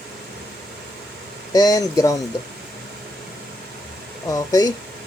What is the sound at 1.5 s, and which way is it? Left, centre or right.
Speech, centre.